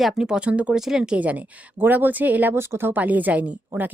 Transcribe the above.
আপনি পছন্দ করেছিলেন কে জানে। গোরা বলছে এলা বোস কোথাও পালিয়ে যায়নি, ওনাকে।